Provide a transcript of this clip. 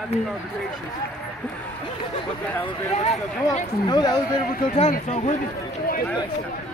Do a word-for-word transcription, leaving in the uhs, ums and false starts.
But the elevator would still go up. No, the elevator would go down. It's not worth it.